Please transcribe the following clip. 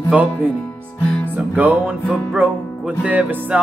For pennies, so I'm going for broke with every song.